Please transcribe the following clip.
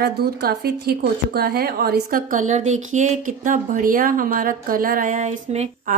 दूध काफ़ी थिक हो चुका है और इसका कलर देखिए कितना बढ़िया हमारा कलर आया है इसमें।